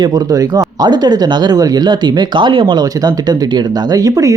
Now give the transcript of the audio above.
பொறுத்த வரைக்கும் அடுத்தடுத்த நகர்வுகள் எல்லாத்தையுமே காளியம்மாளை வச்சு தான் திட்டம் திட்டி இருந்தாங்க. இப்படி